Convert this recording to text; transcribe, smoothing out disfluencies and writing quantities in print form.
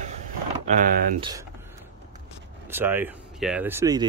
And so yeah, this needed